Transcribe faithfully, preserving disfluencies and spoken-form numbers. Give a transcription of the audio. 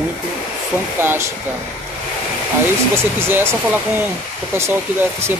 Muito fantástica. Aí, se você quiser, é só falar com o pessoal aqui da F C.